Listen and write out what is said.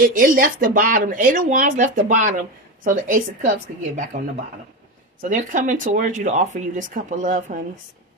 It left the bottom. The Eight of Wands left the bottom so the Ace of Cups could get back on the bottom. So they're coming towards you to offer you this cup of love, honeys.